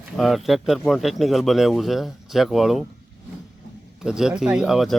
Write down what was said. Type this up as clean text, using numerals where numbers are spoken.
આ ટ્રેક્ટર પણ ટેકનિકલ બનાવ્યું છે, જેકવાળું, કે જેથી આવા.